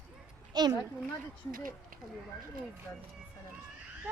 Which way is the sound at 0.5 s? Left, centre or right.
Right.